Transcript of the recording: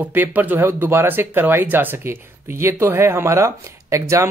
वो पेपर जो है वो दोबारा से करवाई जा सके। तो ये तो है हमारा एग्जाम।